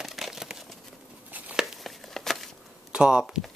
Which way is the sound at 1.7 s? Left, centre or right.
Centre.